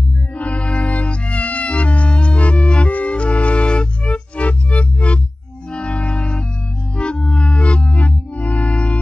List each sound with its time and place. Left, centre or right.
0.4 s music: left